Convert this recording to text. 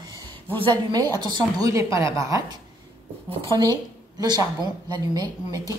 Vous allumez, attention, brûlez pas la baraque. Vous prenez le charbon, l'allumez, vous mettez.